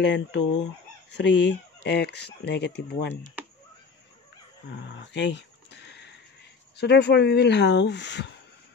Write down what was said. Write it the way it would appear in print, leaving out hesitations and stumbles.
To 3x negative 1. Okay. So therefore, we will have